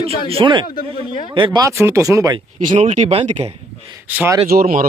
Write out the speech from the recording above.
सुने, एक बात सुन तो सुन भाई, इसने उल्टी बांध के सारे जोर मारो।